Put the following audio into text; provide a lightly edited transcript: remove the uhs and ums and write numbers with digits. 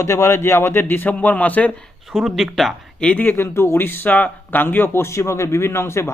হতে পারে যে আমাদের ডিসেম্বর মাসের শুরুর দিকটা, এইদিকে কিন্তু উড়িষ্যা, গাঙ্গেয় পশ্চিমবঙ্গের বিভিন্ন অংশে।